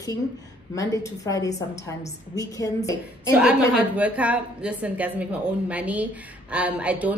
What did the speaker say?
Monday to Friday, sometimes weekends. So I'm a hard worker. Listen, guys, I make my own money. I don't.